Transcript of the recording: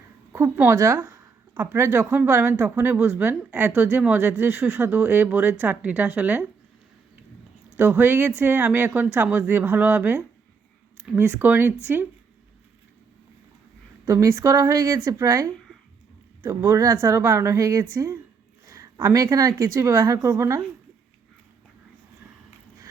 খুব মজা, আপনারা যখন বানাবেন তখনই বুঝবেন এত যে মজা, এত যে সুস্বাদু এই বড়ির চাটনিটা আসলে। তো হয়ে গেছে, আমি এখন চামচ দিয়ে ভালোভাবে মিক্স করে নিচ্ছি। তো মিক্স করা হয়ে গেছে প্রায়। তো বড়ির আচারও বানানো হয়ে গেছে। আমি এখানে আর কিছুই ব্যবহার করব না।